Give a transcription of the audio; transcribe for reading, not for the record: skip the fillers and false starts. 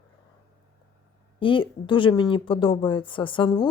І дуже мені подобається санвузол.